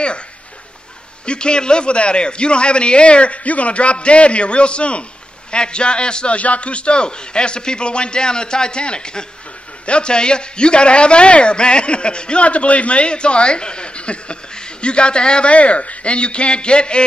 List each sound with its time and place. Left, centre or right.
1.2 s a man's voice: centre